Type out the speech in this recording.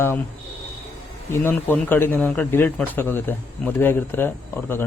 ಒಂದು ಕಾರ್ಡಿಂದ ಇನ್ನೊಂದು ಕಾರ್ಡ್ ಡಿಲೀಟ್ ಮಾಡಿಸ್ಬೇಕಾಗುತ್ತೆ. ಮದುವೆ ಆಗಿರ್ತಾರೆ ಅವ್ರದ್ದು.